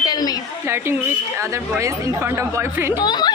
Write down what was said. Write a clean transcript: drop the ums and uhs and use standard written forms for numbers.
Tell me. Flirting with other boys in front of boyfriend. Oh my.